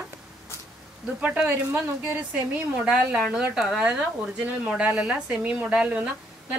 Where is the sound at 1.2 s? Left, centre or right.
Centre.